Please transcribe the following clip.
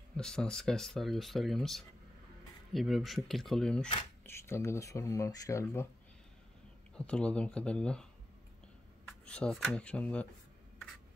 Nissan Skystar göstergemiz. İbre bu şekil kalıyormuş. Dijitalde de sorun varmış galiba. Hatırladığım kadarıyla. Saatin ekranda.